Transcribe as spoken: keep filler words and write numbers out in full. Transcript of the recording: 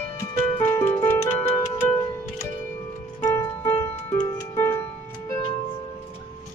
(no speech)